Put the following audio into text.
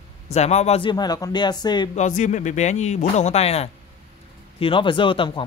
Giải mã bao diêm hay là con DAC bao diêm ấy, bé bé như bốn đầu ngón tay này thì nó phải rơi vào tầm khoảng.